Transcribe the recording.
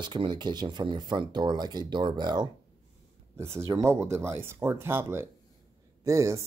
Communication from your front door like a doorbell. This is your mobile device or tablet. This